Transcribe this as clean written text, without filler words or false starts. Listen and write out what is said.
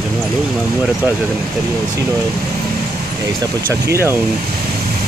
Luz, más muerto hacia el cementerio de Siloé. Ahí está pues Shakira, un